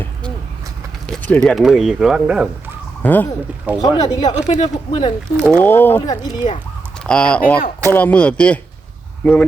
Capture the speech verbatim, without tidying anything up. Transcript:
เลียนมืออีกระวังเด้อ ฮะ มันสิเข้า เขาเลื่อนอีกแล้วเออเป็นมื้อนั้นปู่ โอ้ เขาเลื่อนอีหลีอ่ะ อ่าออกคนละมือติ มือมัน